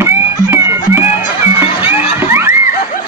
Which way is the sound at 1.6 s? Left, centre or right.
Right.